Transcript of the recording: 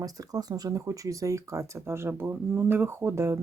Майстер-клас, ну, вже не хочу і заїкатися даже, бо, ну, не виходить.